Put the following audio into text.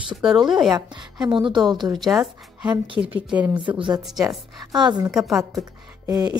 Boşluklar oluyor ya, hem onu dolduracağız hem kirpiklerimizi uzatacağız. Ağzını kapattık.